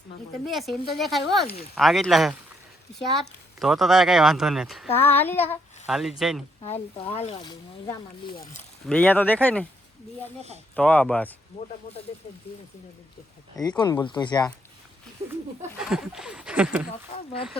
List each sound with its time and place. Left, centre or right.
0.4 s speech: centre
4.9 s speech: left
5.1 s speech: centre
6.6 s speech: left; by 9.6 s centre
10.8 s speech: centre
13.6 s speech: centre
15.2 s speech: right
15.8 s speech: centre